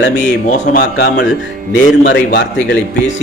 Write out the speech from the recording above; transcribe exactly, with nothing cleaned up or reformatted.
நிலைமையை மோசமாக்காமல் நேர்மறை வார்த்தைகளை பேசி.